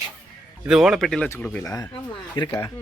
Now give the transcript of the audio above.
இது ஓலைப்பெட்டியில் வச்சு கொடுப்பீங்களா? ஆமாம். இருக்கா?